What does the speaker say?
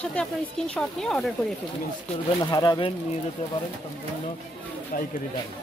সাথে আপনার স্ক্রিনশট নিয়ে অর্ডার করে ফেলবেন। মিস করবেন, হারাবেন, নিয়ে যেতে পারেন সম্পূর্ণ পাইকারি দামে।